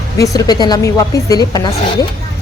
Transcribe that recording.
20 रुपये त्यांना मी वापिस दिले, 50 रुपये.